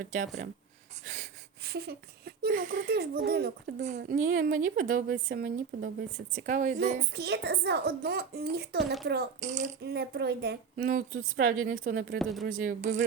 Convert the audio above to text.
Життя прям. Ні, ну крутий ж будинок. Придумала. Ні, мені подобається, мені подобається. Цікава ідея. Ну, вхід заодно ніхто не пройде. Ну, тут справді ніхто не прийде, друзі.